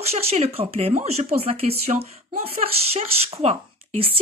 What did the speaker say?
Pour chercher le complément, je pose la question, mon frère cherche quoi? Ici,